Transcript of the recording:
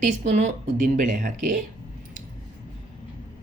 Tea spoon ಉದ್ದಿನಬೇಳೆ ಹಾಕಿ.